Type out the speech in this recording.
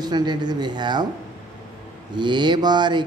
అంటే ఏంటిది? We have A bar.